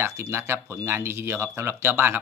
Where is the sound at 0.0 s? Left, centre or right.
Right.